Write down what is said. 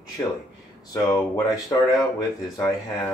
Chili. So what I start out with is I have